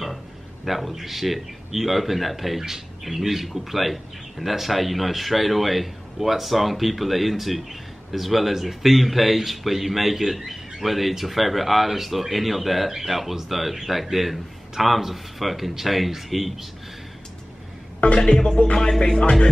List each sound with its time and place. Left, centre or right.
0.7 s speech: centre
18.0 s speech: left
18.8 s music: centre